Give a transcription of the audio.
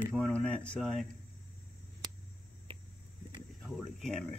There's one on that side. Hold the camera.